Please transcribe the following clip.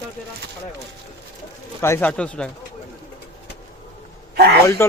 Price 1800 টাকা। বল টল।